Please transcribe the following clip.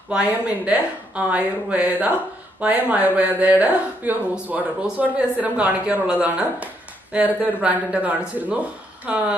വയം ആയുർവേദയുടെ pure rose water. Rose water ഞാൻ സ്ഥിരം കാണിക്കാറുള്ളതാണ്. നേരത്തെ ഒരു ബ്രാൻഡിന്റെ കാണിച്ചിരുന്നു.